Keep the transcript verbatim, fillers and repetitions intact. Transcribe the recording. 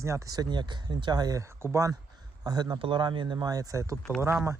Зняти сьогодні, як він тягає кубан, але на пилорамі немає це. Тут пилорама.